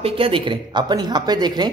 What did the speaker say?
पे क्या देख रहे हैं अपन, यहाँ पे देख रहे हैं।